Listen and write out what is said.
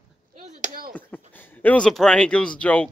It was a joke. It was a prank. It was a joke.